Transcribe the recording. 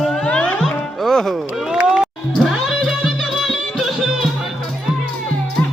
ওহো।